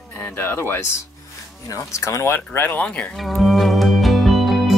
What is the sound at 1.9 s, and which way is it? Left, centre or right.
Speech, left.